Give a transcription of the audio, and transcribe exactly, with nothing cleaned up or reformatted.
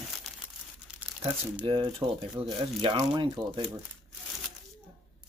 That's some good toilet paper. Look at that. That's John Wayne toilet paper.